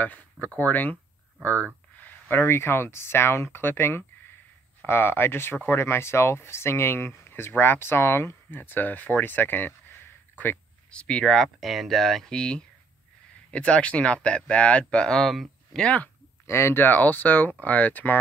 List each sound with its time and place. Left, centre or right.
0.0 s speech: left
10.9 s speech: centre
11.6 s speech: centre
12.3 s speech: centre
16.4 s speech: left
16.8 s speech: left